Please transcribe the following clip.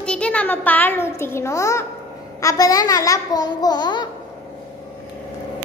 ஊற்றிட்டு நம்ம பால் ஊற்றிக்கணும். அப்போ தான் நல்லா பொங்கும்.